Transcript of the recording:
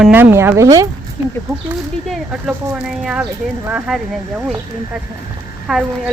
નામી આવે હે, કેમ કે ભૂકી ઉડી જાય ને એટલો પવન અહીંયા આવે છે ને વાં હારી ના જાય. હું એકલી પાછું હારું.